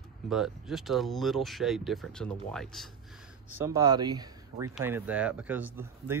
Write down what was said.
But just a little shade difference in the whites. Somebody repainted that because these